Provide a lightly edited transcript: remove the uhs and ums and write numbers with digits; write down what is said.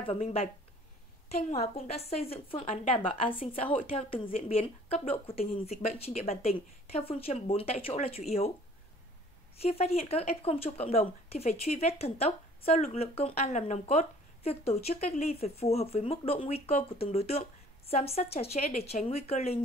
Và minh bạch. Thanh Hóa cũng đã xây dựng phương án đảm bảo an sinh xã hội theo từng diễn biến, cấp độ của tình hình dịch bệnh trên địa bàn tỉnh, theo phương châm 4 tại chỗ là chủ yếu. Khi phát hiện các F0 trong cộng đồng thì phải truy vết thần tốc, do lực lượng công an làm nòng cốt. Việc tổ chức cách ly phải phù hợp với mức độ nguy cơ của từng đối tượng, giám sát chặt chẽ để tránh nguy cơ lây nhiễm.